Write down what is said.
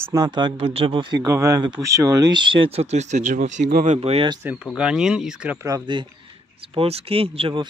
No tak, bo drzewo figowe wypuściło liście. Co to jest to drzewo figowe? Bo ja jestem poganin, Iskra Prawdy z Polski. Drzewo